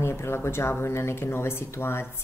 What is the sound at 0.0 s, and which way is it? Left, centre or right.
A woman's voice, left.